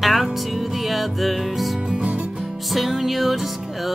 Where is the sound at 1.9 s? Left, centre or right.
Right.